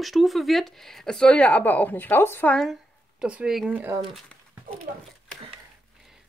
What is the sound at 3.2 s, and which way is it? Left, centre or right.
Speech, centre.